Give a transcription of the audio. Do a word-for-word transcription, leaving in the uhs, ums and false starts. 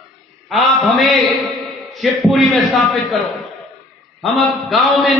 आप हमें शिवपुरी में स्थापित करो। हम अब गांव में।